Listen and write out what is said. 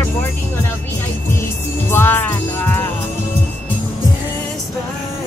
Boarding on a VIP van. Wow.